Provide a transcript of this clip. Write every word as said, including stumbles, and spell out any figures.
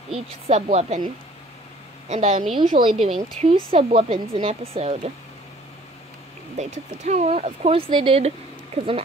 Each subweapon. And I'm usually doing two sub-weapons an episode. They took the tower. Of course they did, because I'm